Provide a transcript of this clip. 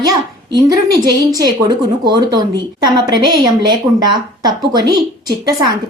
ఇంద్రుణ్ణి జయించే కొడుకును కోరుతోంది. తమ ప్రమేయం లేకుండా తప్పుకొని చిత్తశాంతి.